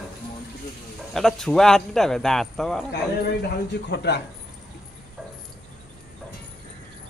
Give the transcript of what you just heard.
ଏଟା ଛୁଆ ହାତୀଟା ବେ, ଦାନ୍ତ। କାଳିଆ ଭାଇ ଢାଳୁଛି ଖଟା।